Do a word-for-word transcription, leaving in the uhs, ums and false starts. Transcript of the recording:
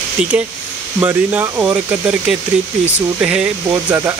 ठीक है। मरीना और कदर के three piece suit है, बहुत ज़्यादा।